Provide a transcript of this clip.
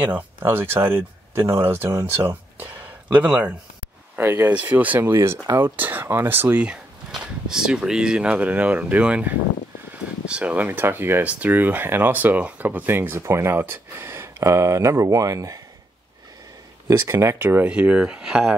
You know, I was excited, didn't know what I was doing, so live and learn. All right, guys, fuel assembly is out. Honestly, super easy now that I know what I'm doing. So let me talk you guys through, and also a couple things to point out. Number one, this connector right here